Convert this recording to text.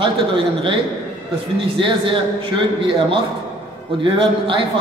Haltet euch an Ray, das finde ich sehr, sehr schön, wie er macht. Und wir werden einfach